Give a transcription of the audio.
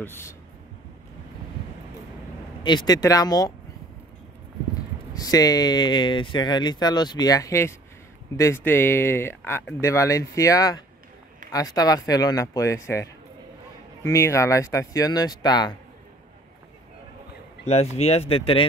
Este tramo se realizan los viajes desde de Valencia hasta Barcelona, puede ser. Mira, la estación no está. Las vías de tren.